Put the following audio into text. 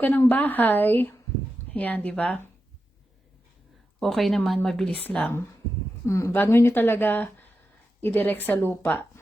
Ka ng bahay. Ayan, di ba? Okay naman, mabilis lang. Bago nyo talaga i-direct sa lupa.